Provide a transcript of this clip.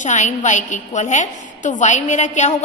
Sign Y के equal है, तो वाई मेरा क्या होगा?